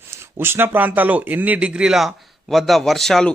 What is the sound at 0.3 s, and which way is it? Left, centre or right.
Speech, right.